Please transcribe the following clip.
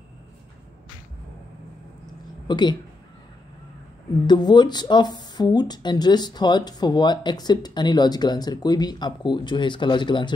Okay, the words of food and dress thought for war except any logical answer. कोई भी आपको जो है इसका लॉजिकल आंसर।